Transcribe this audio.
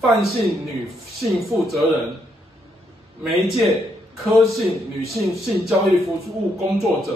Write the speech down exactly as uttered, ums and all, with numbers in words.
范姓女性负责人，媒介柯姓女性性交易服务工作者。